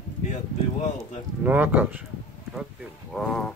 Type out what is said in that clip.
И отбивал, да? Ну а как же? Отбивал.